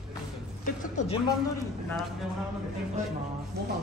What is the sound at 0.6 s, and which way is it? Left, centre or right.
Music, left.